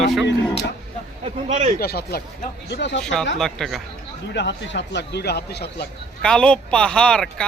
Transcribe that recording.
দর্শক। দুটা 7 লাখ, দুটা 7 লাখ। 7 লাখ টাকা। দুইটা হাতি 7 লাখ, দুইটা হাতি 7 লাখ। কালো পাহাড়।